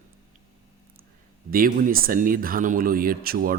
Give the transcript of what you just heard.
దేవుని సన్నిధానములో ఏడ్చువాడు.